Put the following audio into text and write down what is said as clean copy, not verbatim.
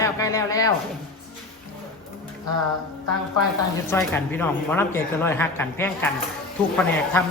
แล้วใกล้แล้วแล้ว ตั้งฝ่ายตั้งยึดช่วยกันพี่น้องหมอลำเกตก็ลอยหักกันแพ่งกัน ทุกแผนกทำ